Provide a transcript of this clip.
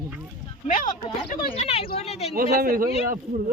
మేము ఒక్క చెట్టు కొంచెం.